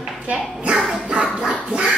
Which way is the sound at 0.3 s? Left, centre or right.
Right.